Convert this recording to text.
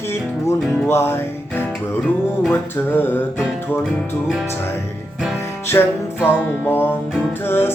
คิดวุ่นวาย เมื่อรู้ว่าเธอต้องทนทุกข์ใจ ฉันเฝ้ามองดูเธอ